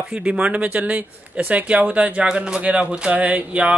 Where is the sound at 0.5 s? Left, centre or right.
Right.